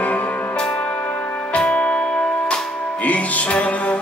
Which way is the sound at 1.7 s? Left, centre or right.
Left.